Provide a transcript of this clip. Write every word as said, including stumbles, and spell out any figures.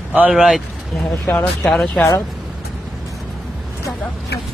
All right. Yeah, shout out, shout out, shout out. Shout out.